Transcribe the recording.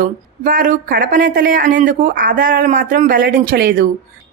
వారు కడప నేతలే అనేందుకు ఆధారాలు మాత్రం వెల్లడించలేదు.